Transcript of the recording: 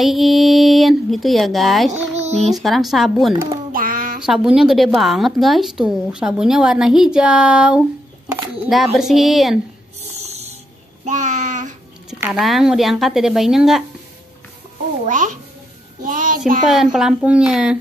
Gitu ya guys. Nih sekarang sabun. Sabunnya gede banget guys tuh. Sabunnya warna hijau. Dah bersihin. Dah. Sekarang mau diangkat dede bayinya enggak? Uwe. Ya, simpen pelampungnya.